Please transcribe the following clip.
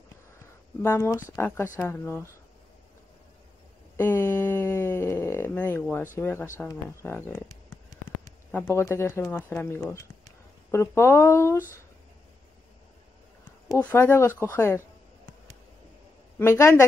Vamos a casarnos. Me da igual si voy a casarme, o sea que tampoco te creas que vengo a hacer amigos. Propose. Uf, ahora tengo que escoger. Me encanta.